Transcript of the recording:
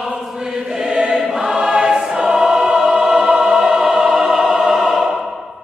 Within my soul.